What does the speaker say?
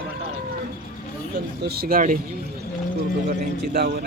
संतोष गाडे कुर्डुकर यांची दावण.